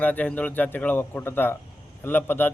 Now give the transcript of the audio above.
ರಾಜ್ಯ ಹಿಂದುಳಿದ ಜಾತಿಗಳ ಒಕ್ಕೂಟದ ಎಲ್ಲ.